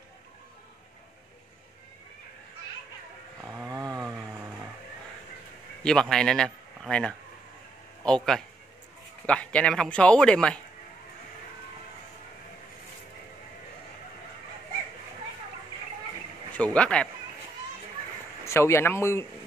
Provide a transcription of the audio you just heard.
Với mặt này nè anh em, mặt này nè. Ok. Rồi cho anh em thông số đi mày. Xù rất đẹp. Xù giờ 50.